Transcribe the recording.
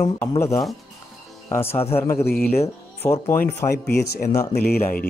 അമ്ലത സാധാരണഗതിയിൽ 4.5 pH എന്ന നിലയിലായിരിക്കും.